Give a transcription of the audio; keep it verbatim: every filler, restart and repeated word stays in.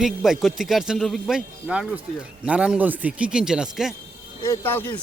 রফিক ভাই কোথেকে আসছেন রফিক ভাই? নারায়ণগঞ্জ থেকে। নারায়ণগঞ্জ থেকে। কি কিনছেন আজকে? এই তাল কিনছি।